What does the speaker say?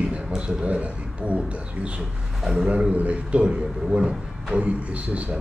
Más allá de las disputas y eso a lo largo de la historia, pero bueno, hoy es esa.